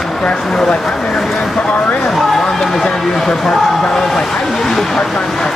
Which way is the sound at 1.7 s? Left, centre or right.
Left.